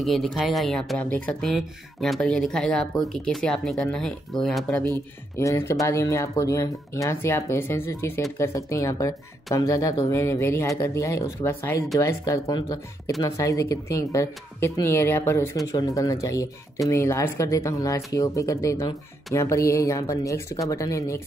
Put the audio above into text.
ये दिखाएगा, यहाँ पर आप देख सकते हैं, यहाँ पर ये दिखाएगा आपको कि कैसे आपने करना है। तो यहाँ पर अभी इसके बाद ये मैं आपको जो है यहाँ से आप सेंसिटिविटी सेट कर सकते हैं, यहाँ पर कम ज़्यादा, तो मैंने वेरी हाई कर दिया है। उसके बाद साइज़ डिवाइस का कौन सा कितना साइज़ है, कितने पर कितनी एरिया पर स्क्रीनशॉट निकलना चाहिए, तो मैं लार्ज कर देता हूँ, लार्ज की ओके कर देता हूँ। यहाँ पर ये यहाँ पर नेक्स्ट का बटन है, नेक्स्ट।